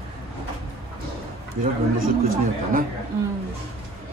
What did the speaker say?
Without bamboo shoot कुछ नहीं होता ना।